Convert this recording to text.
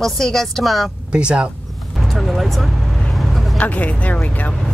We'll see you guys tomorrow. Peace out. Turn the lights on. Okay, there we go.